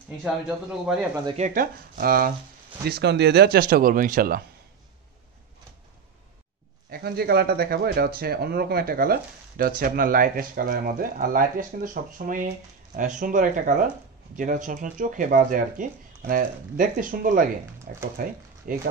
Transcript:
ইনশাল্লাহ আমি যতটুকু পারি আপনাদেরকে একটা ডিসকাউন্ট দিয়ে দেওয়ার চেষ্টা করবো ইনশাল্লাহ। এখন যে কালারটা দেখাবো এটা হচ্ছে অন্যরকম একটা কালার, এটা হচ্ছে আপনার লাইট অ্যাশ কালারের মধ্যে। আর লাইট অ্যাশ কিন্তু সবসময়ই সুন্দর একটা কালার, যেটা সবসময় চোখে বাজে আর কি, মানে দেখতে সুন্দর লাগে এক কথায়। এই।